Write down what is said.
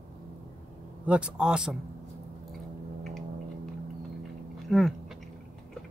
Looks awesome.